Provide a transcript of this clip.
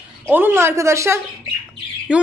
Onunla arkadaşlar.